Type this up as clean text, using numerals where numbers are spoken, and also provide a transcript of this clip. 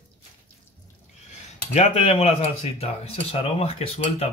Ya tenemos la salsita, esos aromas que suelta.